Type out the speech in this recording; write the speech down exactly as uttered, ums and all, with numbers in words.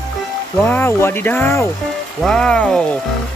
Wow, wadidaw. Wow.